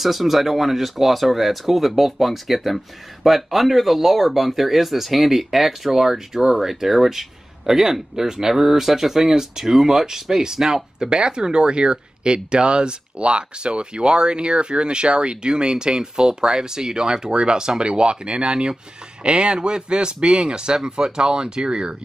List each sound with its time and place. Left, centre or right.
0.0 s speech: centre; by 21.9 s right